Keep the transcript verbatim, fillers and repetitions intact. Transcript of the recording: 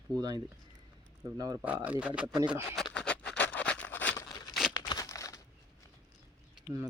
பூ தான் இது. எப்படின்னா ஒரு பாதி காடு கட் பண்ணிக்கிறோம்.